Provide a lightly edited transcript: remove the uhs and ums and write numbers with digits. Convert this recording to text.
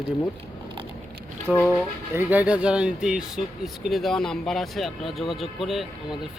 Remote. তো এই গাড়িটা যারা নিতে ইচ্ছুক, স্ক্রিনে দেওয়া নাম্বার আছে, আপনারা যোগাযোগ করে আমাদের।